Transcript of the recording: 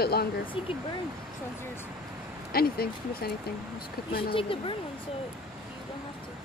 Bit longer. You could burn. Which one's yours? Anything, just anything. Just cook mine a little You should take the bit. burn one so you don't have to.